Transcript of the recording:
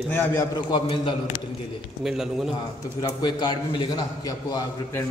नहीं, अभी आप रखो, आप मेल डालो रिटर्न के लिए। मेल डालूंगा ना। हाँ, तो फिर आपको एक कार्ड भी मिलेगा ना कि आपको आप रिप्लाई।